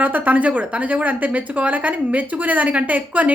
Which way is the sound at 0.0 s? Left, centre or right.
Right.